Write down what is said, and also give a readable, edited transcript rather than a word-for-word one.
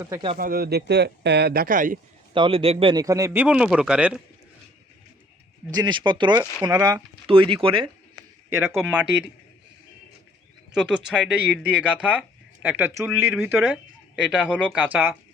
থেকে আপনাদের দেখতে দেখাই, তাহলে দেখবেন এখানে বিভিন্ন প্রকারের জিনিসপত্র ওনারা তৈরি করে এরকম মাটির চতুর্থ সাইডে ইট দিয়ে গাঁথা একটা চুল্লির ভিতরে। এটা হলো কাঁচা।